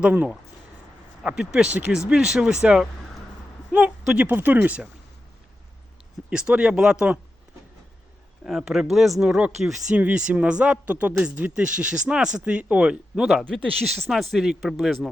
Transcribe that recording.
Давно. А підписчиків збільшилося. Ну, тоді повторюся. Історія була то приблизно років 7-8 назад, то десь 2016, ой, ну да, 2016 рік приблизно.